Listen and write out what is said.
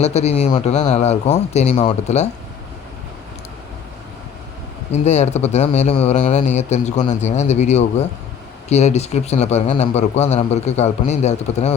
நிலத்தடி நீர் மட்டம்லாம் நல்லாயிருக்கும் தேனி மாவட்டத்தில். இந்த இடத்த பற்றின மேலும் விவரங்களை நீங்கள் தெரிஞ்சுக்கணும்னு நினச்சிங்கன்னா இந்த வீடியோவுக்கு கீழே டிஸ்கிரிப்ஷனில் பாருங்கள், நம்பர் இருக்கும். அந்த நம்பருக்கு கால் பண்ணி இந்த இடத்த பற்றின.